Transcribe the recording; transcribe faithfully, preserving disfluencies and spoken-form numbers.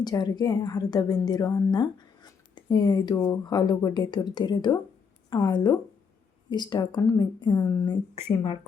ಜಾರಿಗೆ ಅರ್ಧ ಬೆಂದಿರೋ ಅನ್ನ, ಇದು ಆಲೂಗಡ್ಡೆ ತುರಿದಿರೋದು, ಹಾಲು ಇಷ್ಟು ಹಾಕೊಂಡು ಮಿಕ್ಸಿ ಮಾಡ್ಕೊ.